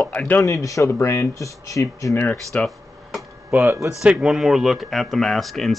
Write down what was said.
I don't need to show the brand, just cheap generic stuff. But let's take one more look at the mask and